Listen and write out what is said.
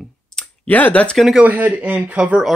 Yeah, that's going to go ahead and cover